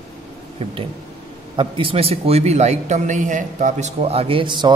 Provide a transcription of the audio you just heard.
15। अब इसमें से कोई भी लाइक टर्म नहीं है तो आप इसको आगे